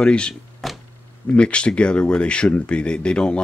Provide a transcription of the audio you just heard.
Mixed together where they shouldn't be. They don't